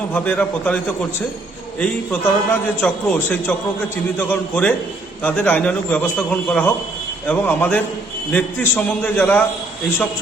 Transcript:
ভাবে এরা প্রতারিত করছে। এই প্রতারণা যে চক্র, সেই চক্রকে চিহ্নিতকরণ করে তাদের আইনানুগ ব্যবস্থা গ্রহণ করা হোক এবং আমাদের নেত্রীর সম্বন্ধে যারা এইসব।